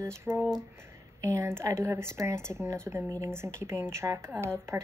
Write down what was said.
This role, and I do have experience taking notes within meetings and keeping track of